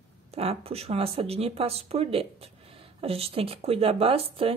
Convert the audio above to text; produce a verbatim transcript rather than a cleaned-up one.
tá? Puxo uma laçadinha e passo por dentro. A gente tem que cuidar bastante.